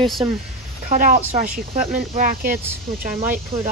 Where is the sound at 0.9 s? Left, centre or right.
Right.